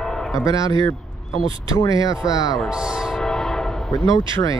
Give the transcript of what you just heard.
I've been out here almost 2.5 hours with no train.